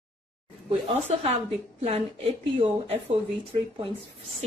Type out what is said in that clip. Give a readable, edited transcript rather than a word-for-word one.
We also have the Plan APO FOV 3.6.